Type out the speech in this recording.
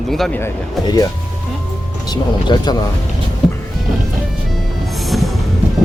농담이야, 에리야. 에리야, 치마가 너무 짧잖아.